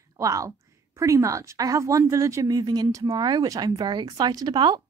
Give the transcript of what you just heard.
Well, pretty much. I have one villager moving in tomorrow, which I'm very excited about.